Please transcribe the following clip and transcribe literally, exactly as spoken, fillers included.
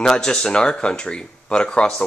Not just in our country, but across the